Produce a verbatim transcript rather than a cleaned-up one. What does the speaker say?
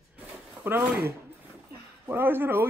What I owe you? What I always gotta owe